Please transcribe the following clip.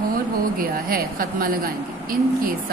हो गया है, ख़त्मा लगाएंगे। इनके।